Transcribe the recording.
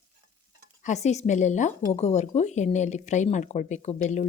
ಹಸಿ ಸ್ಮೆಲ್ಲೆಲ್ಲ ಹೋಗೋವರೆಗೂ ಎಣ್ಣೆಯಲ್ಲಿ ಫ್ರೈ ಮಾಡ್ಕೊಳ್ಬೇಕು ಬೆಳ್ಳುಳ್ಳಿ.